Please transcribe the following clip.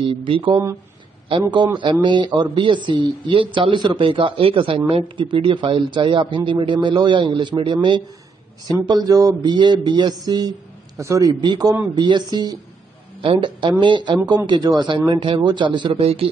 BCom, MCom, MA और BSc, ये 40 रुपए का एक असाइनमेंट की PDF file, चाहे आप हिंदी मीडियम में लो या इंग्लिश मीडियम में। सिंपल जो BA, BSc, sorry BCom, BSc and MA, MCom के जो असाइनमेंट है वो 40 रुपए की।